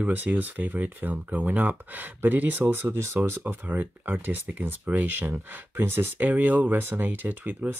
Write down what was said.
Rocio's favorite film growing up, but it is also the source of her artistic inspiration. Princess Ariel resonated with